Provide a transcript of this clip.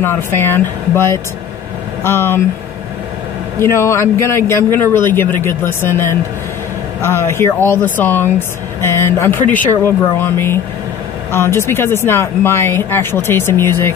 Not a fan, but you know, I'm gonna really give it a good listen and hear all the songs, and I'm pretty sure it will grow on me. Just because it's not my actual taste in music.